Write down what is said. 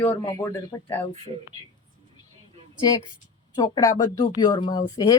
પ્યોરમાં border પટ્ટા આવશે, checks, ચોકડા બધું પ્યોરમાં આવશે.